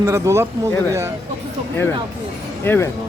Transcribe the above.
Lira dolap mı olur Evet. ya? Evet. Evet.